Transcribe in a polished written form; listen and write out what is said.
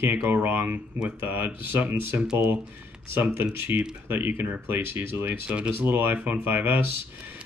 Can't go wrong with something simple, something cheap that you can replace easily. So just a little iPhone 5S.